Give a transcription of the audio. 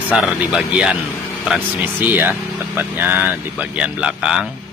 Besar di bagian transmisi ya, tepatnya di bagian belakang.